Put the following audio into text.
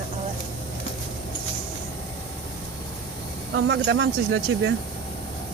Ale... O, Magda, mam coś dla ciebie.